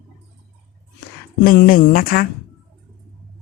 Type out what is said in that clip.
11 นะคะ